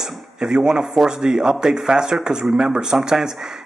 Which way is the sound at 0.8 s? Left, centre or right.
Centre.